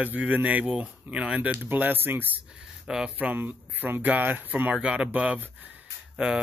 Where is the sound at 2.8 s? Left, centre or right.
Centre.